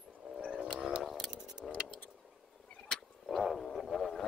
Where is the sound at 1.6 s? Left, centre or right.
Centre.